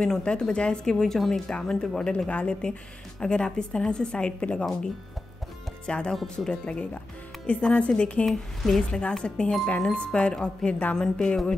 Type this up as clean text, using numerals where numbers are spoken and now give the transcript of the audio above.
होता है, तो बजाय इसके वही जो हम एक दामन पे बॉर्डर लगा लेते हैं, अगर आप इस तरह से साइड पे लगाओगी ज़्यादा खूबसूरत लगेगा। इस तरह से देखें लेस लगा सकते हैं पैनल्स पर और फिर दामन पे।